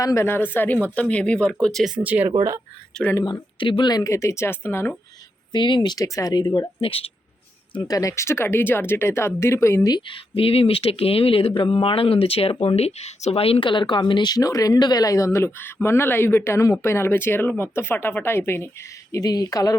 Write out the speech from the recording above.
బెనారస్ శారీ మొత్తం heavy work వచ్చేసిన చీర కూడా చూడండి. మనం 999కి అయితే ఇచ్చేస్తున్నాను. వీవింగ్ మిస్టేక్ శారీ ఇది కూడా. నెక్స్ట్ ఇంకా నెక్స్ట్ కడ్డీ జార్జెట్ అయితే అద్దిరిపోయింది. వీవింగ్ మిస్టేక్ ఏమీ లేదు, బ్రహ్మాండంగా ఉంది చీర పోండి. So wine colour combination 2500. మొన్న లైవ్ పెట్టాను, 30-40 చీరలు మొత్తం ఫటాఫటా అయిపోయినాయి. ఇది కలర్.